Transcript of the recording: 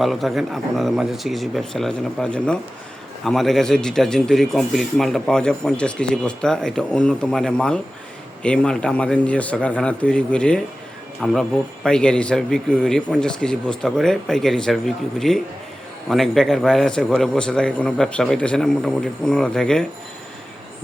ভালো থাকেন। আপনাদের মাঝে কিছু ব্যবসা আলোচনা করার জন্য আমাদের কাছে ডিটারজেন্ট তৈরি কমপ্লিট মালটা পাওয়া যায় 50 কেজি বস্তা। এটা উন্নত মানের মাল। এই মালটা আমাদের নিজস্ব কারখানা তৈরি করে আমরা পাইকারি হিসাবে বিক্রি করি। 50 কেজি বস্তা করে পাইকারি হিসাবে বিক্রি করি। অনেক বেকার বাইরে আছে, ঘরে বসে থাকে, কোনো ব্যবসা পাইতেছে না। মোটামুটি 15 থেকে